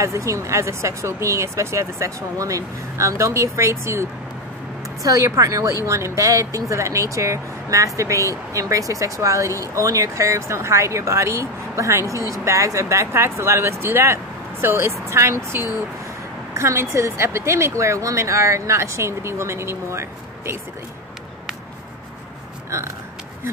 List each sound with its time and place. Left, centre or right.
0.0 s speech: right
16.5 s speech: right